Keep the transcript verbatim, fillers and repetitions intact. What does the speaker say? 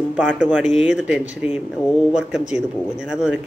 പാട്ടുപാടി ഏത് ടെൻഷനെയും ഓവർകം ചെയ്ത് പോകും ഞാനത്.